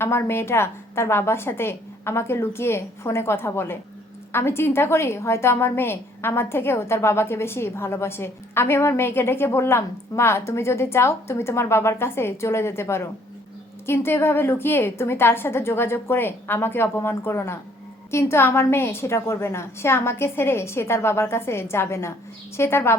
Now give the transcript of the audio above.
আমার মেয়েটা তার বাবার সাথে আমাকে লুকিয়ে ফোনে কথা বলে। আমি চিন্তা করি হয়তো আমার মেয়ে আমার থেকেও তার বাবাকে বেশি ভালোবাসে। আমি আমার মেয়েকে ডেকে বললাম, মা, তুমি যদি চাও তুমি তোমার বাবার কাছে চলে যেতে পারো, কিন্তু এভাবে লুকিয়ে তুমি তার সাথে যোগাযোগ করে আমাকে অপমান করো না। কিন্তু আমার মেয়ে সেটা করবে না। সে আমাকে ছেড়ে সে তার বাবার কাছে যাবে না। সে তার বাবা।